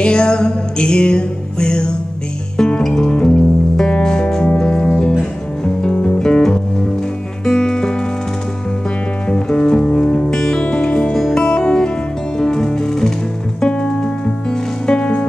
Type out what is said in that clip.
It will be.